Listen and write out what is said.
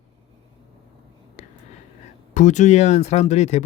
부주의한 사람들이 대부분.